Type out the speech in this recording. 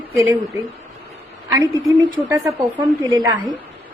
केले होते आणि तिथे मी छोटासा परफॉर्म केलेला आहे.